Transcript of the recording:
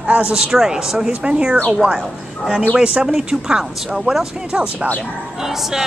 As a stray, so he's been here a while, and he weighs 72 pounds. What else can you tell us about him? He's